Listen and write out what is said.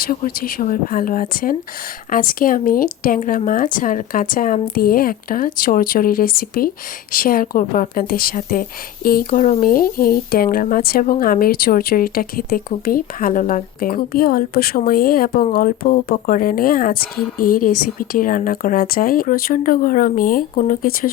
আশা করছি সবাই ভালো আছেন। আজকে আমি ট্যাংরা মাছ আর কাঁচা আম দিয়ে একটা চচ্চড়ি রেসিপি শেয়ার করব আপনাদের সাথে। এই গরমে এই ট্যাংরা মাছ এবং আমের চচ্চড়িটা খেতে খুবই ভালো লাগবে। খুবই অল্প সময়ে এবং অল্প উপকরণে আজকের এই রেসিপিটি রান্না করা যায়। প্রচণ্ড গরমে কোনো কিছু